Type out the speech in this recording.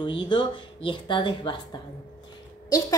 Y está devastado. Esta